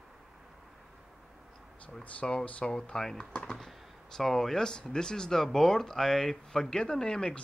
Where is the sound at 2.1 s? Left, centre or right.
Left.